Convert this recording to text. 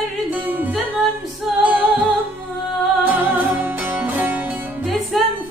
Verdim demem sana. Desem.